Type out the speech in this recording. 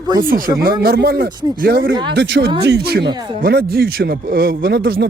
Послушай, нормально, я говорю, да чого дівчина? Вона дівчина, вона должна.